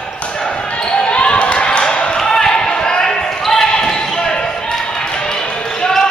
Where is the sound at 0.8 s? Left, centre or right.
Left.